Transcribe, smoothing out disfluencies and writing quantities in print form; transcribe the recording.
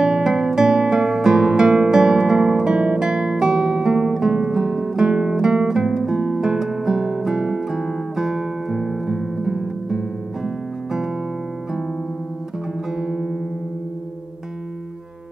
(no speech)